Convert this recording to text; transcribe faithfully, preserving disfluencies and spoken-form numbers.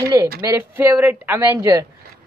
पहले मेरे favourite Avenger.